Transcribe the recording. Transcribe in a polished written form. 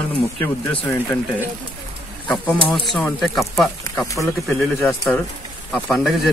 ముఖ్య ఉద్దేశం ఏంటంటే కప్ప మహోత్సవం అంటే కప్పలకి పెళ్లిళ్ళు చేస్తారు. ఆ పండగ.